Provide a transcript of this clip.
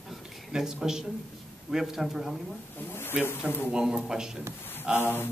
Next question. We have time for how many more? One more? We have time for one more question.